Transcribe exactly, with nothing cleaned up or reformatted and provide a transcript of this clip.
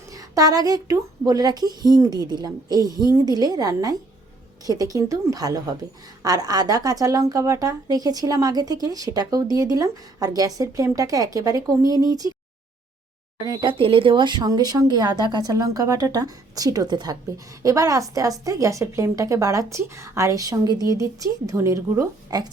তার আগে একটু বলে রাখি, হিং দিয়ে দিলাম। এই হিং দিলে রান্নায় খেতে কিন্তু ভালো হবে। আর আদা কাঁচা লঙ্কা বাটা রেখেছিলাম আগে থেকে, সেটাকেও দিয়ে দিলাম। আর গ্যাসের ফ্লেমটাকে একেবারে কমিয়ে নিয়েছি, কারণ এটা তেলে দেওয়ার সঙ্গে সঙ্গে আদা কাঁচা লঙ্কা বাটাটা ছিটোতে থাকবে। এবার আস্তে আস্তে গ্যাসের ফ্লেমটাকে বাড়াচ্ছি আর এর সঙ্গে দিয়ে দিচ্ছি ধনের গুঁড়ো এক।